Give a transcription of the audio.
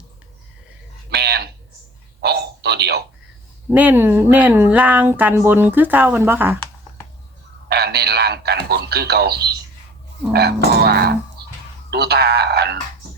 แมนหกตัวเดียว เน้นเน้นล่างกันบนคือเก่ามันบ่ค่ะ เน้นล่างกันบนคือเก่า เพราะว่าดูท่าอัน